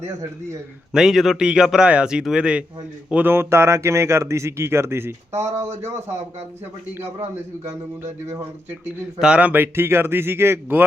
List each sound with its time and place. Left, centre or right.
0.9 s a man's voice: centre
3.2 s speech: right
9.1 s a man's voice: centre
9.6 s speech: right